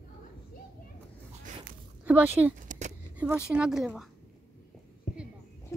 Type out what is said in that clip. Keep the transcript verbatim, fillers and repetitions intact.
Chyba się, chyba się nagrywa. Chyba.